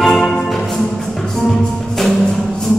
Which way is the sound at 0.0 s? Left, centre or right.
Centre.